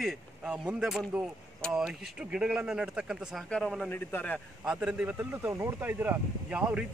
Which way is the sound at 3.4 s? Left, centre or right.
Centre.